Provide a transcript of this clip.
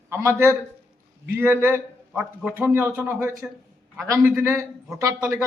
আমাদের বিএলএ গঠন নিয়ে আলোচনা হয়েছে। আগামী দিনে ভোটার তালিকা।